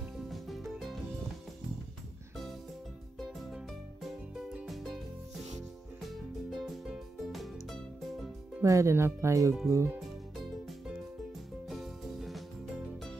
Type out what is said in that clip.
Go ahead and apply your glue.